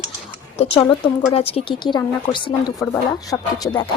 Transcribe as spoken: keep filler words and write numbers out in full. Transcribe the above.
তো চলো, তোমরা আজকে কি কি রান্না করছিলাম দুপুরবেলা সব কিছু দেখা।